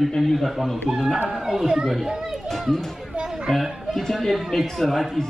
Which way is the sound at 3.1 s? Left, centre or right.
Centre.